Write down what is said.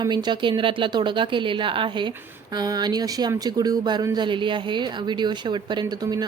स्वामींच्या केंद्रातला तोडगा केलेला आहे आणि अशी आमची गुढी उभारून झालेली आहे. व्हिडिओ शेवटपर्यंत तुम्ही.